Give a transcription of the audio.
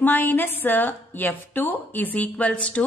Minus F2 is equals to.